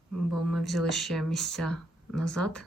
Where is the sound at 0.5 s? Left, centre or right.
Centre.